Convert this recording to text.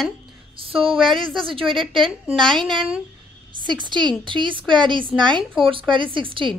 So where is the situated 10? 9 and 16. 3 square is 9, 4 square is 16.